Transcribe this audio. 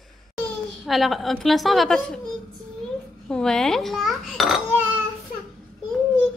Alors, pour l'instant, on va pas faire. Ouais. Là.